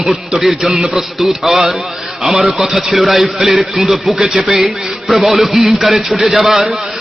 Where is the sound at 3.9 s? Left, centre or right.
Centre.